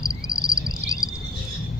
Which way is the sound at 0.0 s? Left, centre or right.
Centre.